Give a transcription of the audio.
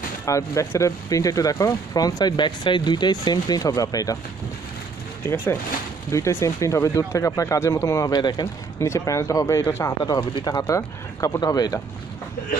আর back সাইডের print একটু দেখো, front side back side দুইটাই সেম প্রিন্ট হবে আপনার এটা, ঠিক আছে? দুইটাই সেম প্রিন্ট হবে, দূর থেকে আপনার কাজের মতো মনে হবে। দেখেন নিচে প্যানেলটা হবে, এটা হচ্ছে হাতাটা হবে, দুইটা হাতার কাপড়টা হবে এটা।